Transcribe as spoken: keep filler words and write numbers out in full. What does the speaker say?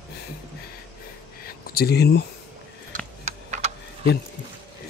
Kutsilihin mo. Yan.